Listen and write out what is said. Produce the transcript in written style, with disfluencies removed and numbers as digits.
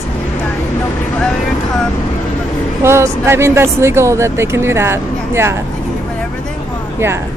Die. Nobody will ever come look for you. Well, I mean, that's legal that they can do that. Yeah. They can do whatever they want. Yeah.